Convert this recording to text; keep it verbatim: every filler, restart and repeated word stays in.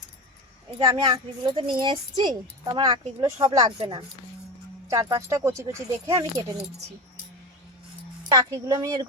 এই যে আমি আঁকড়িগুলো তো নিয়ে এসেছি, তো আমার আঁকড়িগুলো সব লাগবে না, চার পাঁচটা কচি কচি দেখে আমি কেটে নিচ্ছি। আঁকড়িগুলো আমি।